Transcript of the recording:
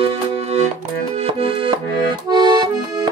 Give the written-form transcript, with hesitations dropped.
(no speech)